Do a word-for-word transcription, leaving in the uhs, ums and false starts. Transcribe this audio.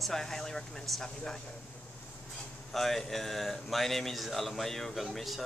So I highly recommend stopping by. Hi, uh, my name is Alamayo Galmesa.